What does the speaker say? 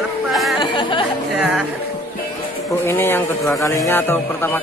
Lepas. Ya. Bu, ini yang kedua kalinya atau pertama?